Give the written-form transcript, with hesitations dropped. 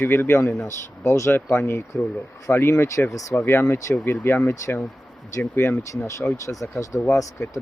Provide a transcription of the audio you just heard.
Uwielbiony nasz Boże, Panie i Królu. Chwalimy Cię, wysławiamy Cię, uwielbiamy Cię. Dziękujemy Ci, nasz Ojcze, za każdą łaskę.